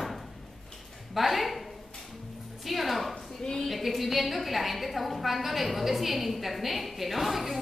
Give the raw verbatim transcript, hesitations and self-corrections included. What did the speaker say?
¿Vale? ¿Sí o no? Sí. Es que estoy viendo que la gente está buscando la hipótesis en internet, que no, hay que